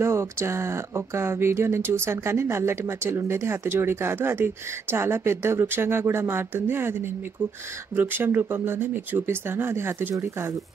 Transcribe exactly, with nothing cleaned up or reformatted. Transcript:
ఒక ఒక వీడియో నేను చూశాను, కానీ నల్లటి మచ్చలు ఉండేది హతజోడి కాదు. అది చాలా పెద్ద వృక్షంగా కూడా మారుతుంది. అది నేను మీకు వృక్షం రూపంలోనే మీకు చూపిస్తాను. అది హతజోడి కాదు.